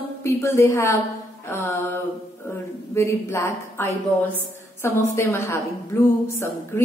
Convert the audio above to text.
People, they have very black eyeballs. Some of them are having blue, some green.